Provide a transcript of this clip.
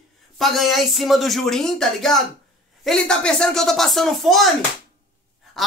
Pra ganhar em cima do Jurim, tá ligado? Ele tá pensando que eu tô passando fome?